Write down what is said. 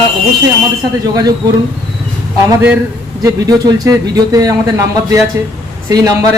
অবশ্যই আমাদের সাথে যোগাযোগ করুন। আমাদের যে ভিডিও চলছে, ভিডিওতে আমাদের নাম্বার দেওয়া আছে, সেই নাম্বারে।